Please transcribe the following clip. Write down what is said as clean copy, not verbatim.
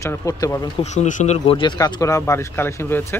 পড়তে পারবেন। খুব সুন্দর সুন্দর গর্জিয়াস কাজ করা বারিশ কালেকশন রয়েছে।